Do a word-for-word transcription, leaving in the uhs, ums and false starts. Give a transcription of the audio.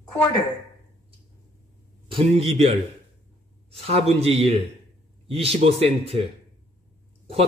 Quarter. 분기별, 사분지 일, 이십오 센트.